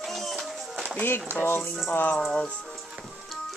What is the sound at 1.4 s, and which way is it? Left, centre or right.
Speech, left.